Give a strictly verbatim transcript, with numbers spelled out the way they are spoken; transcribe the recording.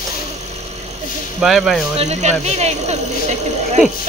Bye bye हो रही, bye bye.